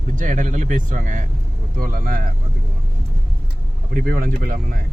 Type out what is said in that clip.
முடிஞ்சா இடையில இடையில பேசுவாங்க, ஒத்து வரலன்னா பார்த்துக்குவோம். அப்படி போய் வளைஞ்சு போயிடலாம்னு.